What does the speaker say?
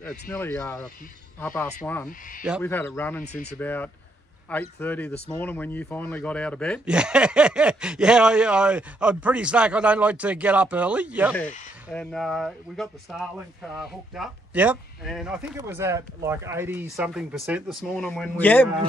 It's nearly 1:30. Yep. We've had it running since about 8:30 this morning when you finally got out of bed. Yeah, I'm pretty slack. I don't like to get up early. Yep. Yeah. And we got the Starlink hooked up. Yep. And I think it was at like 80 something percent this morning when we... Yeah.